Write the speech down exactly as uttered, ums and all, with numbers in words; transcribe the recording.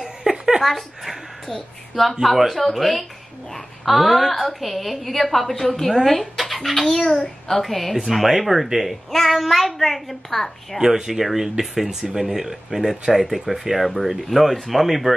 Paw Patrol cake. You You want Paw Patrol want what? cake? Yeah. Ah, okay. You get Paw Patrol cake, What? Okay? You. Okay. It's my birthday. No, my birthday, Paw Patrol. Yo, she get real defensive when they, when they try to take away for your birthday. No, it's mommy birthday.